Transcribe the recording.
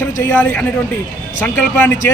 చేయాలి అనేటువంటి సంకల్పాన్ని.